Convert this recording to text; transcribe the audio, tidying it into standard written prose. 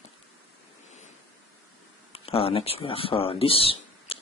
Next we have this.